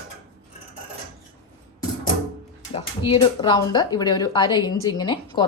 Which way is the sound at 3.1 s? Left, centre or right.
Centre.